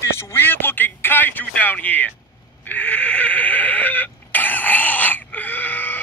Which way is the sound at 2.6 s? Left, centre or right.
Left.